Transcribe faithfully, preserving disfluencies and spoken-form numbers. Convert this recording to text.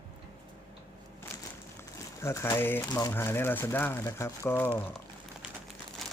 ถ้าใครมองหาใน Lazada นะครับก็